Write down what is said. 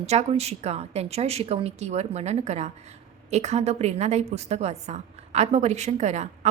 त्यांच्याकडून शिका, त्यांच्या शिकवणुकीवर मनन करा, एखादं प्रेरणादायी पुस्तक वाचा, आत्मपरीक्षण करा.